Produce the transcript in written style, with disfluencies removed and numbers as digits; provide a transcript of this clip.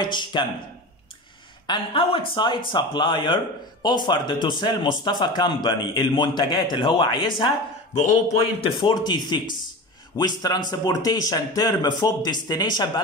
H. كمل. An outside supplier offered to sell مصطفى Company المنتجات اللي هو عايزها ب 0.46 with transportation term FOB destination ب.